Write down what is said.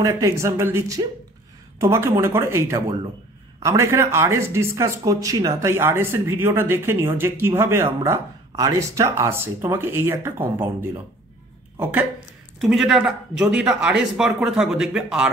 একটা এক্সাম্পল দিচ্ছি, তোমাকে মনে করো এইটা বললো। আমরা এখানে আরএস ডিসকাস করছি না, তাই আরএস এর ভিডিওটা দেখে নিও যে কিভাবে আমরা আরএসটা আসে। তোমাকে এই একটা কম্পাউন্ড দিল, ওকে। তুমি যেটা যদি এটা আরএস বার করে থাকো, দেখবে আর।